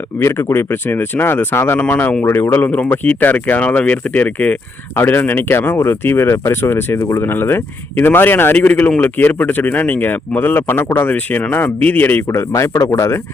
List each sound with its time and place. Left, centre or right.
0.2 s speech: left
1.8 s speech: left
12.3 s speech: left